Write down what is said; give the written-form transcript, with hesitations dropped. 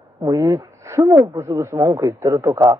もういつもブスブス文句言ってるとか。